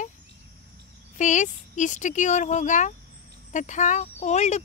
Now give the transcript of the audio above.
Face east की ओर होगा तथा ओल्ड।